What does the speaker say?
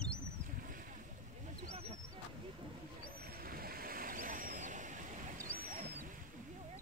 (no speech)